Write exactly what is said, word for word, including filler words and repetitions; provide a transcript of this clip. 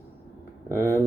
And.